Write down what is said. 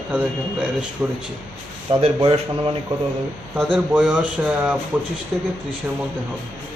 তাদেরকে আমরা অ্যারেস্ট করেছি। তাদের বয়স আনুমানিক কত হবে? তাদের বয়স 25 থেকে 30-এর মধ্যে হবে।